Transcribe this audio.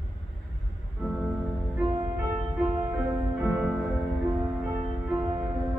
(no speech)